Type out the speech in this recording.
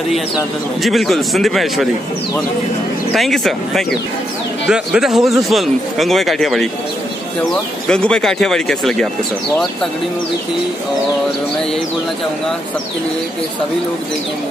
जी बिल्कुल, संदीप माहेश्वरी। बहुत अच्छी। Thank you sir, thank you. Brother, how was the film Gangubai Kathiawadi? क्या हुआ? गंगूबाई काठियावाड़ी कैसे लगी आपको सर? बहुत तगड़ी मूवी थी और मैं यही बोलना चाहूँगा सबके लिए कि सभी लोग देखें।